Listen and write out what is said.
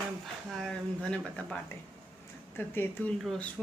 ধনে পাতা বাটে। তো তেঁতুল, রসুন।